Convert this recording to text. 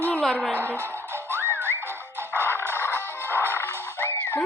Bulurlar bence.